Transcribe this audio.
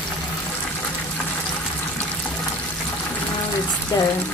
Now it's done.